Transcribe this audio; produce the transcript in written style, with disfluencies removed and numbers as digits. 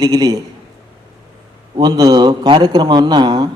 ಗಿಲಿ ಒಂದು ಕಾರ್ಯಕ್ರಮವನ್ನು.